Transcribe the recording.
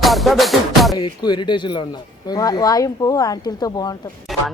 ఎక్కువ ఇరిటేషన్ లో ఉన్నా. వాయింపు ఆంటీలతో బాగుంటుంది.